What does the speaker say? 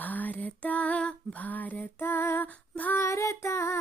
Bharat Bharat Bharat.